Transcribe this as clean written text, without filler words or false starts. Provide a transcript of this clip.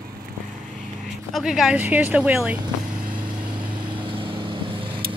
Okay, guys, here's the wheelie.